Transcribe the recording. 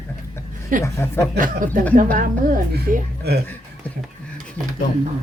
ตั้งแต่ว่ามือนี่ติ ต้อง